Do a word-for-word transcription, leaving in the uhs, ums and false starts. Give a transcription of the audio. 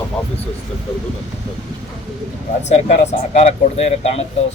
ನಮ್ಮ ಆಫೀಸರ್ಸ್ ಕರೆದು ನಾನು ಮಾತಾಡ್ತೀನಿ. ರಾಜ್ಯ ಸರ್ಕಾರ ಸಹಕಾರ ಕೊಡದೇ ಇರೋ ಕಾರಣಕ್ಕೆ.